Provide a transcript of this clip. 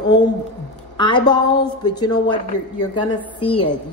Own eyeballs, but you know what? You're gonna see it.